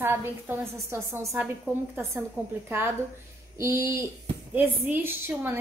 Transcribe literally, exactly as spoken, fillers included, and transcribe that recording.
Sabem que estão nessa situação, sabem como que está sendo complicado e existe uma